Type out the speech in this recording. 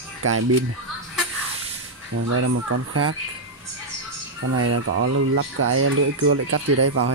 Cài pin. Đây là một con khác. Con này là có lắp cái lưỡi cưa lưỡi cắt gì đây vào.